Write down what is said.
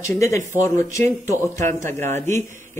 Accendete il forno a 180 gradi.